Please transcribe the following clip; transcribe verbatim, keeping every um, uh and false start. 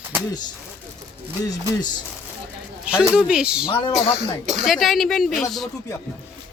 বিশ বিশ বিশ। শুধু বিশ। মালের অভাব নাই, ঠিক আছে? যেটাই নেবেন বিশ। এবার দেবো টুপি আপনার।